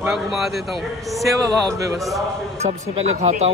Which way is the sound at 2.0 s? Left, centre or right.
Centre.